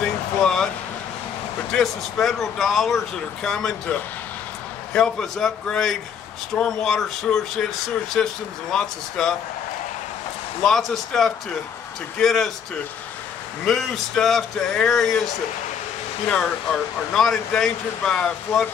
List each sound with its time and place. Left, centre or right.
0.0 s a sound: centre
1.7 s speech: centre
4.9 s speech: centre
8.2 s speech: centre
8.7 s speech: centre
10.6 s speech: centre
13.7 s speech: centre
16.3 s speech: centre